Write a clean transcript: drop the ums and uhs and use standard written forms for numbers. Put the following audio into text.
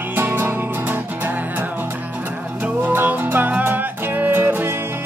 Now I know my